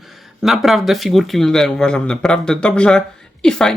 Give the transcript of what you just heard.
Naprawdę figurki wyglądają, uważam, naprawdę dobrze i fajnie.